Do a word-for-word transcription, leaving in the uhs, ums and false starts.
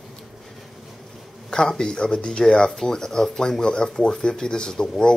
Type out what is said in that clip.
Copy of a D J I Fl- uh, Flamewheel F four fifty. This is the World.